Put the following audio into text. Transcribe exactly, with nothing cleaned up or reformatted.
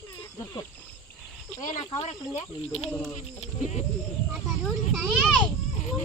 ఏ, నా కవర్ ఎక్కడుంది?